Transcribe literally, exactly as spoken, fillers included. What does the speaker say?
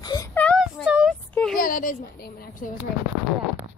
That was so scary. Yeah, that is Matt Damon, actually. I was right. Yeah.